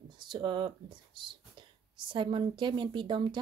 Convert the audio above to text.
Simon ចេះមានពីរដុំ។